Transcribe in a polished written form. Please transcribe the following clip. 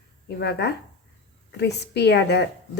ಇವಾಗ ಕ್ರಿಸ್ಪಿಯಾದ.